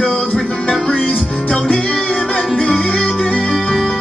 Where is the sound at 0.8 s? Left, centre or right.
Left.